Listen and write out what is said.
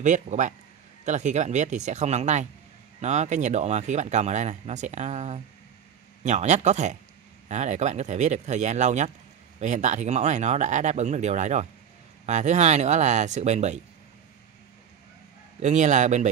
Viết của các bạn, tức là khi các bạn viết thì sẽ không nóng tay. Nó cái nhiệt độ mà khi các bạn cầm ở đây này nó sẽ nhỏ nhất có thể. Đó, để các bạn có thể viết được thời gian lâu nhất. Và hiện tại thì cái mẫu này nó đã đáp ứng được điều đấy rồi. Và thứ hai nữa là sự bền bỉ. Đương nhiên là bền bỉ.